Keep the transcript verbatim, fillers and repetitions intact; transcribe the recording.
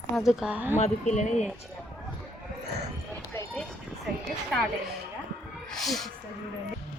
Madhuca? మధుకిలోనే చేయించిన. ఇప్పుడైతే steps అయితే స్టార్ట్ అయినాయి. ఇక చూపిస్తా చూడండి.